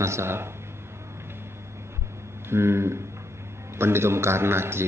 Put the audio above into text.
साहब, पंडित ओमकारनाथ जी।